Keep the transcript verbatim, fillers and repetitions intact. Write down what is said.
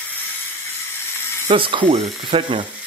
Das ist cool, gefällt mir.